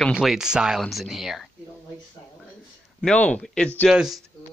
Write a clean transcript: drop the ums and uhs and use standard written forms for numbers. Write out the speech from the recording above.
Complete silence in here. You don't like silence? No, it's just.